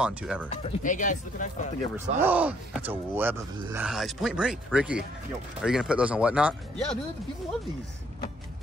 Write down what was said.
On to ever. Hey guys, look at I don't think I ever saw it. Oh, that's a web of lies. Point Break. Ricky, Yo. Are you gonna put those on Whatnot? Yeah, dude, the people love these.